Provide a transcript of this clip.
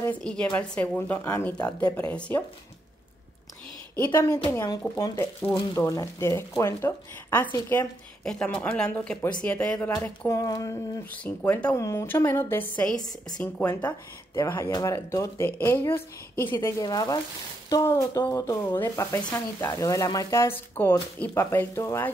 Y lleva el segundo a mitad de precio. Y también tenían un cupón de $1 de descuento. Así que estamos hablando que por $7 con 50 o mucho menos de $6.50 te vas a llevar dos de ellos. Y si te llevabas todo, todo, todo de papel sanitario de la marca Scott y papel toalla,